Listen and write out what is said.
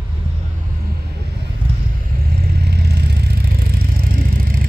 (no speech)